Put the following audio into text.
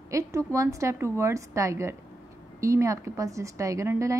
It took one step towards tiger. ई में आपके पास just tiger underline.